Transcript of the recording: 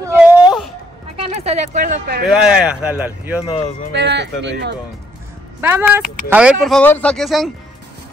Acá no está de acuerdo, pero... Pero ya, dale, dale. Yo no me gusta estar ahí con... ¡Vamos! A ver, por favor, sáquense.